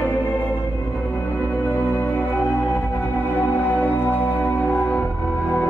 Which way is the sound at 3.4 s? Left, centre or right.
Left.